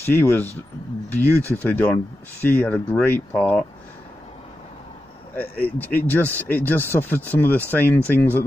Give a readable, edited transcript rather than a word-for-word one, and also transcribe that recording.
She was beautifully done. She had a great part. It just suffered some of the same things that